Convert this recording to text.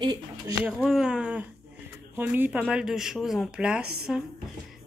Et j'ai remis pas mal de choses en place.